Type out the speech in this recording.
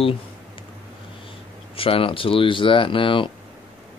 Try not to lose that now.